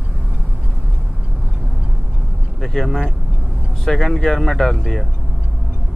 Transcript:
देखिए मैं second gear में डाल दिया।